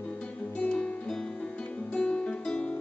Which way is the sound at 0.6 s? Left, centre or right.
Left.